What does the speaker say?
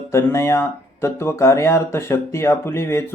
तन्नया तत्वकार्यार्थ शक्ती आपुली वेचू.